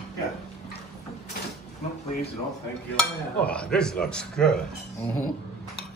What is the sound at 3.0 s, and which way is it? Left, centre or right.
Speech, centre.